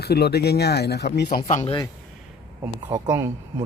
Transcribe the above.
ขึ้นรถได้ง่าย ๆ นะครับ มีสองฝั่งเลย ผมขอกล้องหมุน